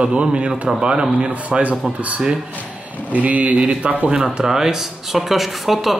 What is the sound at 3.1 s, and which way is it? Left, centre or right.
Speech, right.